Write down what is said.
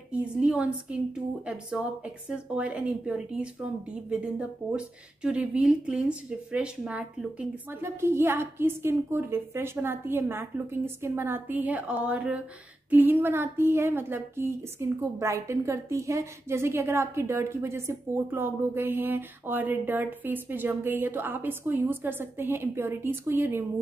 Easily on skin to absorb excess oil and impurities from deep within the pores to reveal cleansed, refreshed, matte looking। मतलब कि ये आपकी skin को refresh बनाती है, matte looking skin बनाती है और क्लीन बनाती है, मतलब कि स्किन को ब्राइटन करती है। जैसे कि अगर आपकी डर्ट की वजह से पोर क्लॉग्ड हो गए हैं और डर्ट फेस पे जम गई है तो आप इसको यूज़ कर सकते हैं, इम्प्योरिटीज़ को ये रिमूव।